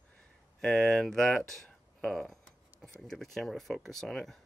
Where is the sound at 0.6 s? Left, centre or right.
Centre.